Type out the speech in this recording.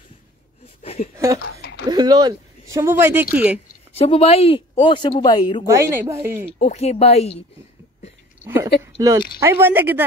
लोल शंभू भाई देखिए. शंभू भाई, ओ शंभू भाई, रुको. भाई नहीं, भाई. Okay bye. लोल आई बंद किधर.